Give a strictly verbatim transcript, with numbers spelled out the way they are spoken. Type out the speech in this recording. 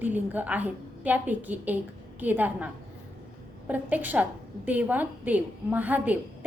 ज्योतिर्लिंग आहेत, त्यापैकी एक केदारनाथ. प्रत्यक्षात देवादेव महादेव.